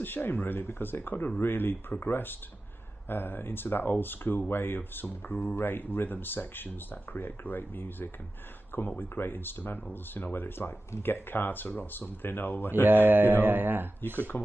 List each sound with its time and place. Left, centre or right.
0.0 s speech: left
12.8 s speech: right
14.1 s speech: left